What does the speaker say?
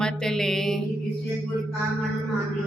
Matiling.